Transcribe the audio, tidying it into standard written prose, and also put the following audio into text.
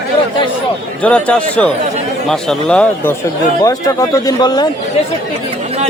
জোড়া 400। মাশাল্লাহ। দর্শকদের বয়সটা কতদিন বললেন? 63 দিন।